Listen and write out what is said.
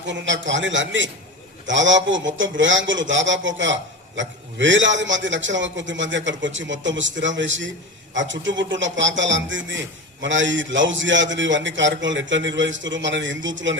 ఉన్న కాలనీలు అన్ని దాదాపు మొత్తం రోయాంగులు దాదాపు ఒక వేలాది మంది, లక్షల కొద్ది మంది అక్కడికి వచ్చి మొత్తం స్థిరం వేసి ఆ చుట్టుముట్టున్న ప్రాంతాలందరినీ మన ఈ లవ్ జిహాదులు ఇవన్నీ కార్యక్రమాలు ఎట్లా నిర్వహిస్తారు, మన హిందుత్తులను.